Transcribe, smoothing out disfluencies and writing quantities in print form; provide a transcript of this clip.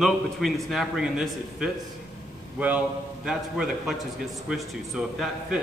Note between the snap ring and this, it fits. Well, that's where the clutches get squished to. So if that fits,